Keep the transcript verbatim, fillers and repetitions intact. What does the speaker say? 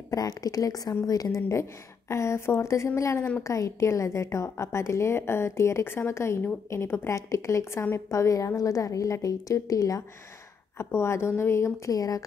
Practical exam വരുന്നുണ്ട്. Fourth സെമ്മിലാണ് നമുക്ക് I T ഉള്ളത് കേട്ടോ. അപ്പോൾ അതിൽ തിയറി എക്സാം കഴിഞ്ഞു. ഇനിയിപ്പോൾ പ്രാക്ടിക്കൽ എക്സാം എപ്പോൾ വരാമെന്നുള്ളത് അറിയില്ല, ഡേറ്റ് കിട്ടിയില്ല. അപ്പോൾ അതൊന്ന് വേഗം ക്ലിയർ ആക്കാൻ.